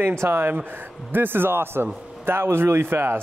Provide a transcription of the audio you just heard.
Same time. This is awesome. That was really fast.